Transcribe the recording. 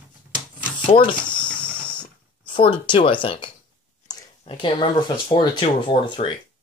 4-2, I think. I can't remember if it's 4-2 or 4-3.